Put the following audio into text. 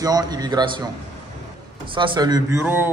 Immigration. Ça, c'est le bureau.